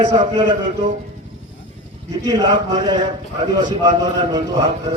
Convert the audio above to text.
पैसा आपल्याला मिळतो, किती लाभ माझ्या या आदिवासी बांधवांना मिळतो, हा खरं.